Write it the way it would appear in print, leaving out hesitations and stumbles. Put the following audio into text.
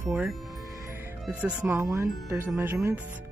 It's a small one. There's the measurements.